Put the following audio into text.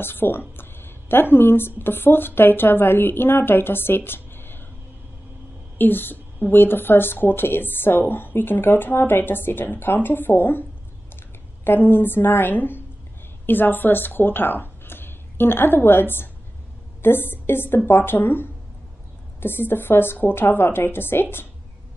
4. That means the fourth data value in our data set is where the first quarter is. So we can go to our data set and count to 4. That means 9 is our first quartile. In other words, this is the bottom, this is the first quartile of our data set.